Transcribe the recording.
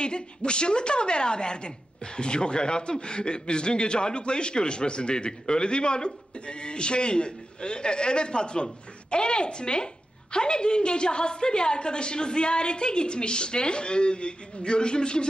Bu şıllıkla mı beraberdin? Yok hayatım, biz dün gece Haluk'la iş görüşmesindeydik. Öyle değil mi Haluk? Evet patron. Evet mi? Hani dün gece hasta bir arkadaşını ziyarete gitmiştin? Görüştüğümüz kimse.